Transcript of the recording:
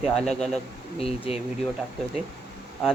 ते अलग अलग मी जे व्हिडिओ टाकतो ते.